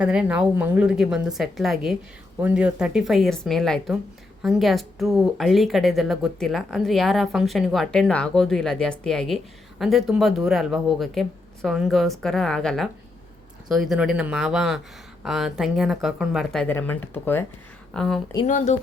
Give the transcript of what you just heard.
ಅಂದರೆ ನಾವು ಮಂಗಳೂರಿಗೆ ಬಂದು ಸೆಟ್ಲಾಗಿ ಒಂದು 35 ಇಯರ್ಸ್ ಮೇಲಾಯಿತು. ಹಾಗೆ ಅಷ್ಟು ಹಳ್ಳಿ ಕಡೆದೆಲ್ಲ ಗೊತ್ತಿಲ್ಲ. ಅಂದರೆ ಯಾರ ಫಂಕ್ಷನಿಗೂ ಅಟೆಂಡ್ ಆಗೋದು ಇಲ್ಲ ಜಾಸ್ತಿಯಾಗಿ. ಅಂದರೆ ತುಂಬ ದೂರ ಅಲ್ವಾ ಹೋಗೋಕ್ಕೆ, ಸೊ ಹಂಗೋಸ್ಕರ ಆಗಲ್ಲ. ಸೊ ಇದು ನೋಡಿ, ನಮ್ಮ ಮಾವ ತಂಗಿಯನ್ನ ಕರ್ಕೊಂಡು ಬರ್ತಾ ಇದ್ದಾರೆ ಮಂಟಪಕ್ಕೆ. ಇನ್ನೊಂದು.